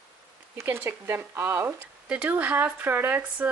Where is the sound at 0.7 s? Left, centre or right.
Right.